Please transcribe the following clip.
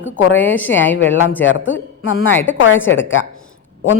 കുറേശ്ശെയായി വെള്ളം ചേർത്ത് നന്നായിട്ട് കുഴച്ചെടുക്കാം.